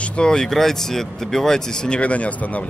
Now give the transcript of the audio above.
Что играйте, добивайтесь и никогда не останавливайтесь.